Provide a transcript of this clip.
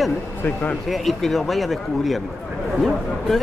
Sí, claro. O sea, y que lo vaya descubriendo, ¿ya? Entonces,